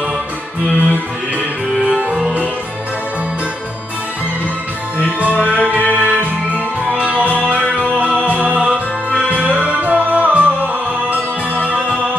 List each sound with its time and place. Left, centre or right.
0.7 s music: left
1.9 s music: right
4.9 s music: right